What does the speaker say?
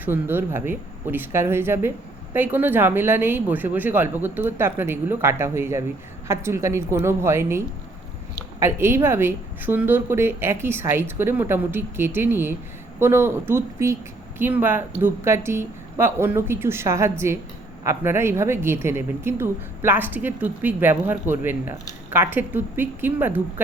সুন্দরভাবে পরিষ্কার হয়ে যাবে। তাই কোনো ঝামেলা নেই, বসে বসে গল্প করতে করতে আপনার এগুলো কাটা হয়ে যাবে, হাত চুলকানির কোনো ভয় নেই। আর এইভাবে সুন্দর করে একই সাইজ করে মোটামুটি কেটে নিয়ে কোনো টুথপিক কিংবা ধূপকাঠি বা অন্য কিছুর সাহায্যে আপনারা এইভাবে গেঁথে নেবেন, কিন্তু প্লাস্টিকের টুথপিক ব্যবহার করবেন না, কাঠের টুথপিক কিংবা ধূপকাঠি।